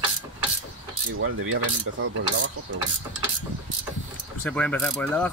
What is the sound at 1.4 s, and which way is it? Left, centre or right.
Cutlery, right.